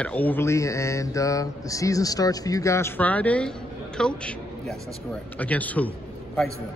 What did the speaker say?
At Overlea, and the season starts for you guys Friday, Coach? Yes, that's correct. Against who? Pikesville.